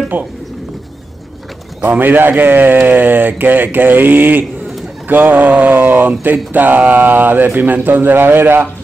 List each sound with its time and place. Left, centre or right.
0.1 s speech: right
1.8 s speech: right